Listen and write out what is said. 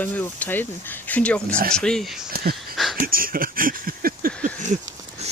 Bäume überhaupt halten? Ich finde die auch ein bisschen schräg.